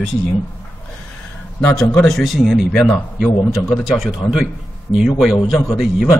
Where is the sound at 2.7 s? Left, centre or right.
Centre.